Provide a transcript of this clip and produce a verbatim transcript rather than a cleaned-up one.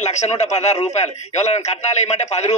లక్ష నూట పదహారు రూపాయలు. ఎవరైనా కట్నాలు ఏమంటే పది రూపాయలు.